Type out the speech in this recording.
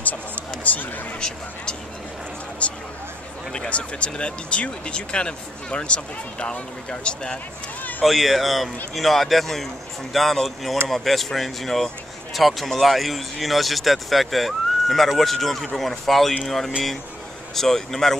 Something on the senior leadership on the team. Obviously, you're one of the guys that fits into that. Did you kind of learn something from Donald in regards to that? Oh yeah, I definitely, from Donald, one of my best friends, talked to him a lot. He was, it's just that the fact that no matter what you're doing, people are going to follow you, you know what I mean? So no matter